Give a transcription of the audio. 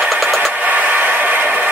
(no speech)